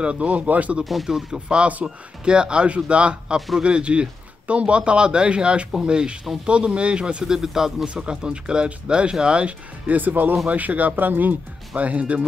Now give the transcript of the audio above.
Gosta do conteúdo que eu faço, quer ajudar a progredir. Então bota lá R$ 10 por mês. Então todo mês vai ser debitado no seu cartão de crédito R$ 10 e esse valor vai chegar para mim, vai render